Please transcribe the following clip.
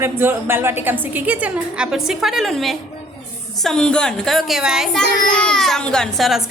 બાલવાટિકામાં શીખી ગઈ છે ને? આપણે શીખવાડેલું ને મેં. સમઘન કયો કહેવાય? સમઘન. સરસ.